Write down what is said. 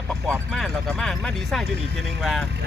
ประกอบมาแล้วก็มาดีไซน์อยู่นี่ทีนึงว่า